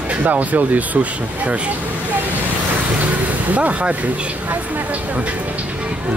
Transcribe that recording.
Da, un fel de sushi. Da, hai pe aici. Hai să mai arătăm.